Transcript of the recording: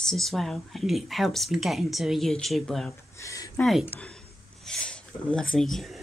As well, and it helps me get into the YouTube world. Right, lovely.